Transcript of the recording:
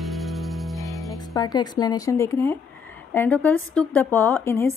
Next part का explanation देख रहे हैं। Androcles took the paw in his